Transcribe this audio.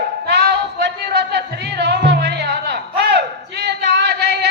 ನಾವು ಪತಿವ್ರತ ಶ್ರೀರಾಮಮಣಿ ಆದ ಸೀತಾದೇವಿ.